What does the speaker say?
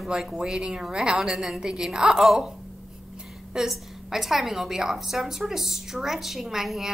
Like waiting around and then thinking, uh-oh, my timing will be off. So I'm sort of stretching my hand.